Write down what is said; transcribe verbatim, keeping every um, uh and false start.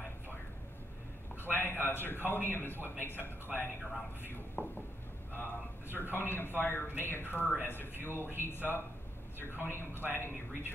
Fire. Clad, uh, zirconium is what makes up the cladding around the fuel. Um, the zirconium fire may occur as the fuel heats up. Zirconium cladding may reach